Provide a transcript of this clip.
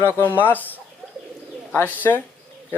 রকম মাছ আসছে।